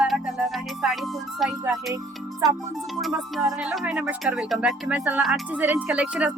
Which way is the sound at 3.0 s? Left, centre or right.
Centre.